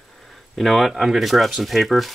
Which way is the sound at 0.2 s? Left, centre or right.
Centre.